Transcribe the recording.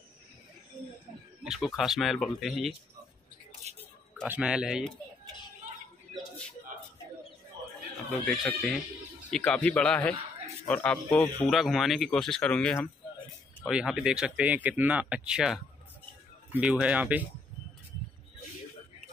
इसको खास महल बोलते हैं, ये खास महल है ये, आप लोग देख सकते हैं। ये काफ़ी बड़ा है और आपको पूरा घुमाने की कोशिश करेंगे हम। और यहाँ पे देख सकते हैं कितना अच्छा व्यू है यहाँ पे।